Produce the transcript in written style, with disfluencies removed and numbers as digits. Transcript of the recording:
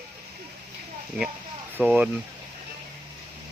เงี้ยโซน